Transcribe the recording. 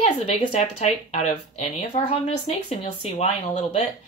He has the biggest appetite out of any of our hognose snakes, and you'll see why in a little bit.